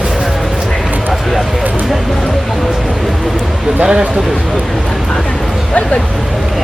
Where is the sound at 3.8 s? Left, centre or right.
Right.